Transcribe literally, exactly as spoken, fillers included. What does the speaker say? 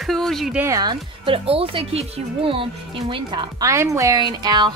Cools you down, but it also keeps you warm in winter. I am wearing our